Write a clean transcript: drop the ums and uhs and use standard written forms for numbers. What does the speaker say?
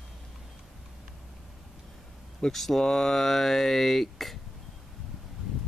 Looks like